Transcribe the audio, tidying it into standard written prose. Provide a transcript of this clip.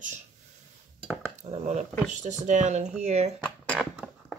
And I'm going to push this down in here.